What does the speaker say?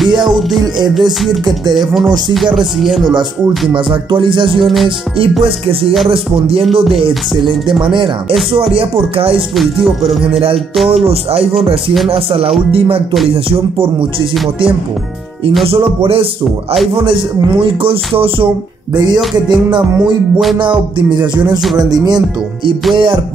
Vida útil es decir, que el teléfono siga recibiendo las últimas actualizaciones y pues que siga respondiendo de excelente manera. Esto varía por cada dispositivo, pero en general todos los iPhone reciben hasta la última actualización por muchísimo tiempo. Y no solo por esto, iPhone es muy costoso debido a que tiene una muy buena optimización en su rendimiento y puede dar